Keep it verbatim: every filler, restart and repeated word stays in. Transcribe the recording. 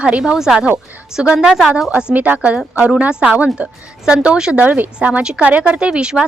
हरिभाऊ जाधव, सुगंधा जाधव, अस्मिता कदम, अरुणा सावंत, संतोष दळवे, सामाजिक कार्यकर्ते विश्वास.